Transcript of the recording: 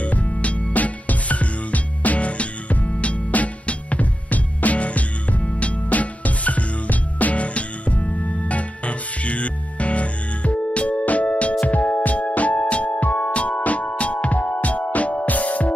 (no speech)